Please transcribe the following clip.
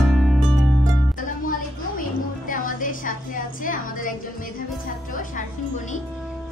আসসালামু আলাইকুম। এই মুহূর্তে আমাদের সাথে আছে আমাদের একজন মেধাবী ছাত্র শারফিন বনি।